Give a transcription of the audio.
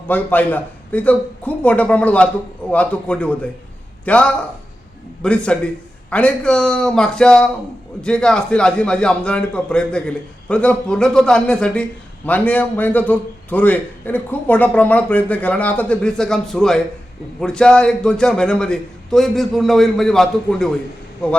पाहिला तर इथं खूप मोठ्या प्रमाणात वाहतूक कोंडी होत आहे. त्या ब्रिजसाठी अनेक मागच्या जे काय असतील आजी माजी आमदारांनी प्रयत्न केले, परंतु त्याला पूर्णत्वात आणण्यासाठी माननीय महेंद्र थोरवे यांनी खूप मोठ्या प्रमाणात प्रयत्न केला आणि आता ते ब्रिजचं काम सुरू आहे. पुढच्या एक 2-4 महिन्यामध्ये तोही ब्रिज पूर्ण होईल, म्हणजे वाहतूक कोंडी होईल.